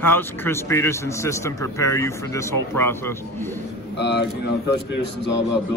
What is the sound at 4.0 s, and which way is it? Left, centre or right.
Speech, left.